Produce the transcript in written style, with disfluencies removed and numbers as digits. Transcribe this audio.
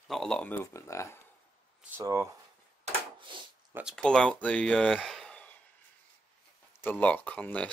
Not a lot of movement there. So let's pull out the lock on this.